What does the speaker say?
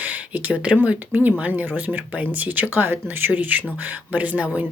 які отримують мінімальний розмір пенсії, чекають на щорічну березневу.